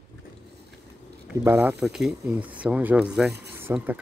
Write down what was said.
E barato aqui em São José, Santa